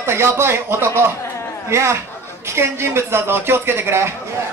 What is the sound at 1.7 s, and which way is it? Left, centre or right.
A man's voice, right.